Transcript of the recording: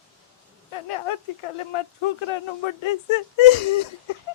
અને આવતીકાલે મારા છોકરાનો બર્થડે છે.